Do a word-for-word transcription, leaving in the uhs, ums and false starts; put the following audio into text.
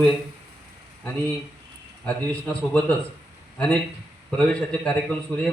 आहे आणि अधिवेशनासोबतच अनेक प्रवेशाचे कार्यक्रम सुरू आहे.